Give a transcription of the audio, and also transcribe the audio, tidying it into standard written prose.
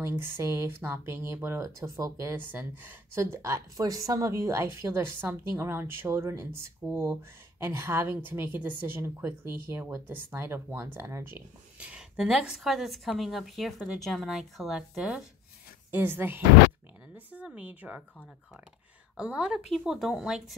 Safe, not being able to focus. And so for some of you, I feel there's something around children in school and having to make a decision quickly here with this Knight of Wands energy. The next card that's coming up here for the Gemini Collective is the Hanged Man. And this is a major arcana card. A lot of people don't like to